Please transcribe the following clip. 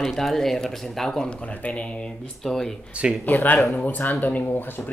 Y tal, representado con el pene visto y es raro, ningún santo, ningún Jesucristo.